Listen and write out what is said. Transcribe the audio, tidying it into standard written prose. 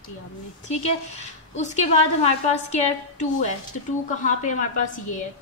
दिया हमने, ठीक है। उसके बाद हमारे पास क्या है, 2 है, तो 2 कहाँ पे हमारे पास ये है।